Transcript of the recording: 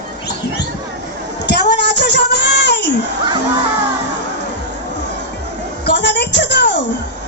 কেমন আছো সবাই? কথা দেখছো তো?